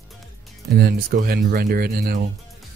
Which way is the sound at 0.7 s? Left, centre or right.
Right.